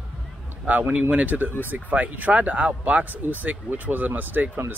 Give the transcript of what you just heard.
When he went into the Usyk fight, he tried to outbox Usyk, which was a mistake from the